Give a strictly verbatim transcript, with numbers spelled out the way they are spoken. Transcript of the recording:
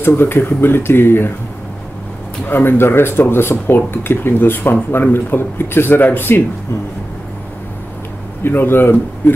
Of the capability, I mean, the rest of the support to keeping those farms. I mean, for the pictures that I've seen, mm. you know, the.